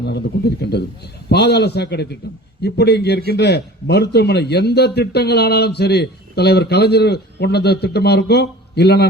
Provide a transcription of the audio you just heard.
நடந்து கொண்டிருக்கின்றது. பாதாள சாக்கடை திட்டம், இப்படி இங்கே இருக்கின்ற மருத்துவமனை, எந்த திட்டங்களானாலும் சரி, தலைவர் கலைஞர் கொண்டு வந்த திட்டமா இருக்கும், இல்லைன்னா.